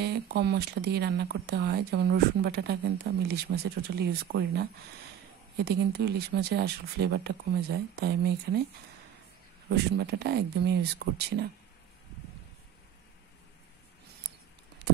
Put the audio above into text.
কম মশলা দিয়ে রান্না করতে হয়, যেমন রসুন বাটাটা কিন্তু আমি ইলিশ মাছে টোটালি ইউজ করি না, এতে কিন্তু ইলিশ মাছের আসল ফ্লেভারটা কমে যায়, তাই আমি এখানে রসুন বাটাটা একদমই ইউজ করছি না। তো